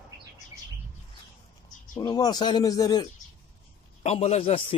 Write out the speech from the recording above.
Bunu varsa elimizde bir ambalaj lastiği.